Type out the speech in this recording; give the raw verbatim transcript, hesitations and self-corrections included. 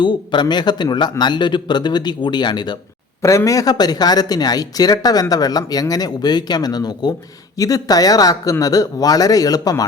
പ്രമേഹത്തിനുള്ള നല്ലൊരു പ്രതിവിധി കൂടിയാണിത്. പ്രമേഹ പരിഹാരത്തിനായി ചിരട്ട വെന്ത വെള്ളം എങ്ങനെ ഉപയോഗിക്കാമെന്ന് നോക്കൂ. ഇത് തയ്യാറാക്കുന്നത് വളരെ എളുപ്പമാണ്.